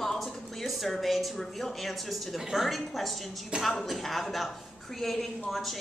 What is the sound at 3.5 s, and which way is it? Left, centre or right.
Speech, right.